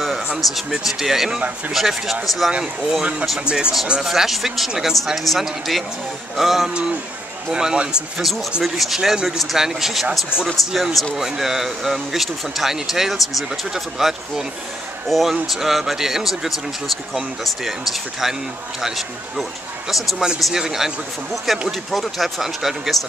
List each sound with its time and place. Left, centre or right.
0.4 s speech: centre
3.3 s speech: right
4.0 s speech: centre
6.7 s speech: centre
8.2 s speech: centre
18.2 s speech: centre